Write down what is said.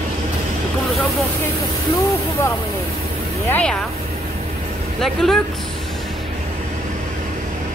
Er komt dus ook nog een keer vloerverwarming in. Ja, ja. Lekker luxe.